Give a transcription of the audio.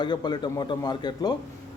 Bagepalli tomato మార్కెట్లో.